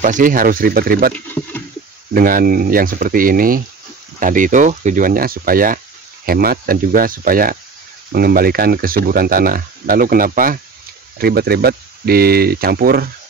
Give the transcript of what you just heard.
Pasti harus ribet-ribet dengan yang seperti ini? Tadi itu tujuannya supaya hemat dan juga supaya mengembalikan kesuburan tanah. Lalu kenapa ribet-ribet dicampur?